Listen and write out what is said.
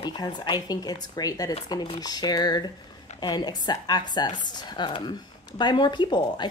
Because I think it's great that it's going to be shared and accessed by more people. I